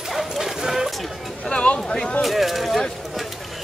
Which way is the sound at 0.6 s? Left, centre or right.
Centre.